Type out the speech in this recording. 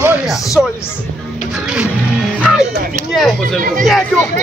Souls. Ai, nye. Nye duku.